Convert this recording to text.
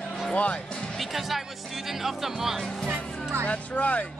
Why? Because I was student of the month. That's right. That's right.